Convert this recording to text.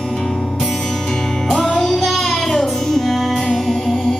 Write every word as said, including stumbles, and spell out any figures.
On that old night.